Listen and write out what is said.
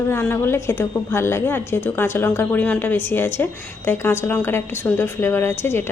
রান্না করলে খেতেও খুব ভালো লাগে। আর যেহেতু কাঁচা লঙ্কার পরিমাণটা বেশি আছে, তাই কাঁচা লঙ্কার একটা সুন্দর ফ্লেভার আছে, যেটা।